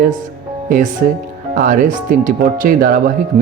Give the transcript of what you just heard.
S, SA, RS তিনটি পর্যায়ে ধারাবাহিক।